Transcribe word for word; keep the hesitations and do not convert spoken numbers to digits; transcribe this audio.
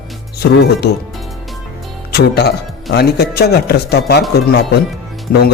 सुरू होतो. छोटा आणि कच्चा घाटरस्ता पार करून आपण डोंगर.